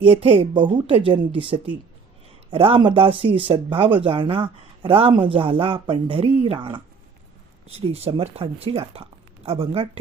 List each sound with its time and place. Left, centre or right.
0.0 s speech: right
7.9 s speech: right